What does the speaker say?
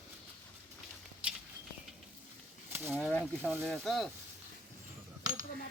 কি সামলে তো।